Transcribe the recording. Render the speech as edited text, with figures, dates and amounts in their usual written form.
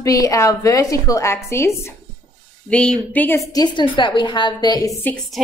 Be our vertical axes. The biggest distance that we have there is 16.